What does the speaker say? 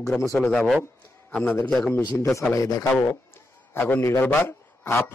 প্রোগ্রামে চলে যাব। আপনাদেরকে এখন মেশিনটা চালিয়ে দেখাবো। এখন নিডল বার আপ।